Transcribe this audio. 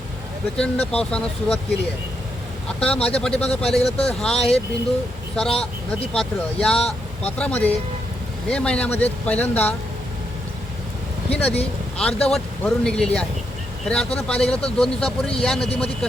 प्रचंड पावसानं सुरुवात केली आहे. आता माझ्या पाठीमागं पाहिलं गेलं तर हा आहे बिंदुसरा नदी पात्र. या पात्रामध्ये मे महिन्यामध्ये पहिल्यांदा ही नदी अर्धवट भरून निघलेली आहे. खऱ्या अर्थानं पाहिलं गेलं तर 2 दिवसापूर्वी या नदीमध्ये.